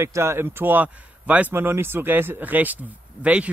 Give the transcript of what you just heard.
Da im Tor weiß man noch nicht so recht, welche